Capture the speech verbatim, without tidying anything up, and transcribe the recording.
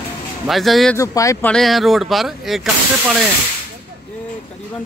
भाई साहब, ये जो पाइप पड़े हैं रोड पर, ये कब से पड़े हैं? ये करीबन।